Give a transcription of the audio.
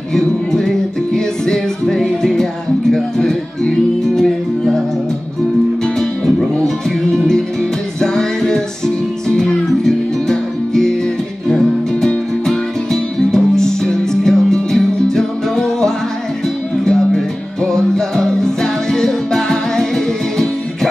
You with the kisses, baby, I covered you with love. I rolled you in designer sheets, you could not get enough. Emotions come, you don't know why. Covering for love's alibi.